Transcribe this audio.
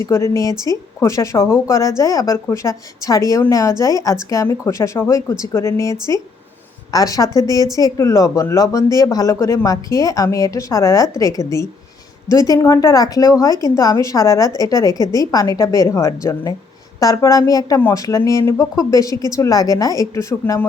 করে নিয়েছি। খোসা সহও করা যায়, আবার খোসা ছাড়িয়েও নেওয়া যায়। আজকে আমি খোসা সহই কুচি করে নিয়েছি। আর সাথে দিয়েছি একটু লবণ। লবণ দিয়ে ভালো করে মাখিয়ে আমি এটা সারা রাত রেখে দিই। 2-3 ঘন্টা রাখলেও হয়, কিন্তু আমি সারা রাত এটা রেখে দিই পানিটা বের হওয়ার জন্যে। তারপর আমি একটা মশলা নিয়ে নেব। খুব বেশি কিছু লাগে না, একটু শুকনা।